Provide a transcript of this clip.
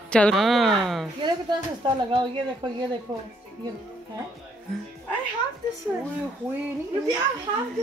चल हाँ। ये देखो कितना सस्ता लगा। ये देखो, ये देखो, ये है। I have this one. ओए होए, नहीं। I have.